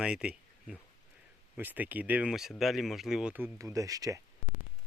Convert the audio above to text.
Знайти. Ну, ось такі. Дивимося далі, можливо, тут буде ще.